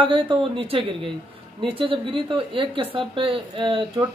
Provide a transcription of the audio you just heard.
गई तो वो नीचे गिर गई। नीचे जब गिरी तो एक के सर पे चोट।